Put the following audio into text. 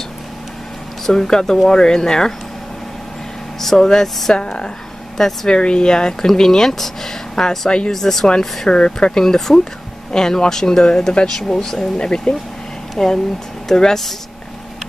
So we've got the water in there. So that's very convenient. So I use this one for prepping the food and washing the vegetables and everything. And the rest.